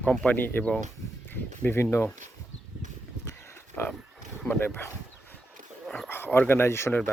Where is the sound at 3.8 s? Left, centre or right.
Left.